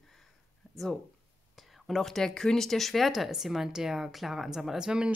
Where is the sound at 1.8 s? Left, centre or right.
Centre.